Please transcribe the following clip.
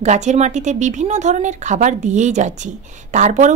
গাছের মাটিতে বিভিন্ন ধরনের খাবার দিয়েই যাচ্ছি, তারপরেও।